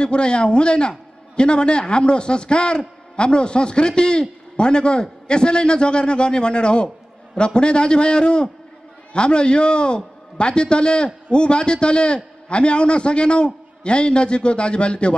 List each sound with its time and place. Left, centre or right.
0.0 s a man's voice: left